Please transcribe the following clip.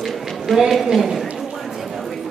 Grade 10.